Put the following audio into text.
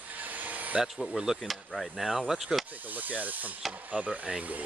That's what we're looking at right now. Let's go take a look at it from some other angles.